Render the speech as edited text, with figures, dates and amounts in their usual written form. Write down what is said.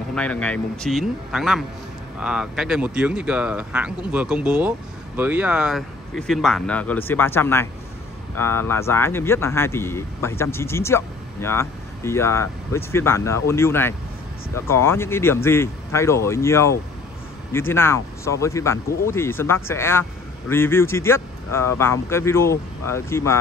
Hôm nay là ngày mùng 9 tháng 5. Cách đây một tiếng thì hãng cũng vừa công bố với cái phiên bản GLC 300 này là giá niêm yết là 2 tỷ 799 triệu nhá. Thì với phiên bản All New này có những cái điểm gì thay đổi nhiều như thế nào so với phiên bản cũ thì Xuân Bắc sẽ review chi tiết vào một cái video khi mà.